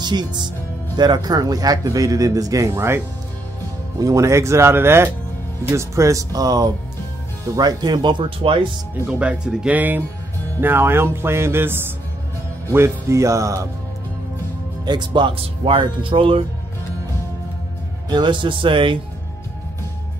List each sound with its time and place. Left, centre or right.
0.0 s a man's voice: right
2.7 s speech: right
4.0 s a man's voice: right
9.0 s speech: centre; by 13.7 s right
14.9 s speech: right
18.1 s speech: right